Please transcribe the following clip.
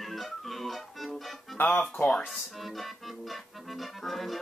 Of course.